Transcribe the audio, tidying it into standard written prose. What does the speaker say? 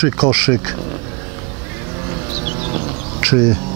Czy koszyk, czy